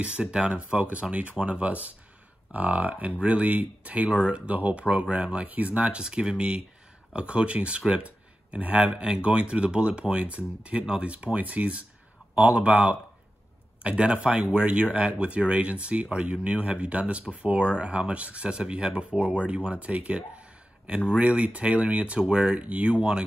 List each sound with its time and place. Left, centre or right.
0.0 s speech: centre